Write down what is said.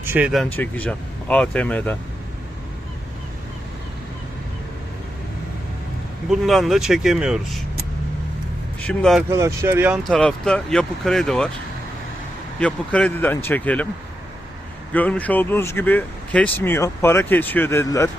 Şeyden çekeceğim. ATM'den. Bundan da çekemiyoruz. Şimdi arkadaşlar yan tarafta Yapı Kredi var. Yapı Kredi'den çekelim. Görmüş olduğunuz gibi kesmiyor. Para kesiyor dediler.